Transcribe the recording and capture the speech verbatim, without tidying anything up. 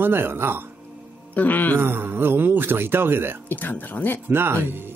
がないよな。うん。うん、思う人がいたわけだよ。いたんだろうね。なあ、うん。